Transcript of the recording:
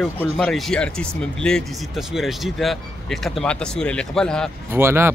كل مرة يجي artiste من بلاد يزيد تصويره جديدة، يقدم على التصويره اللي قبلها. Voilà.